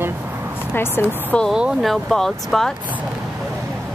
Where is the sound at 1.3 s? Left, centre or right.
Centre.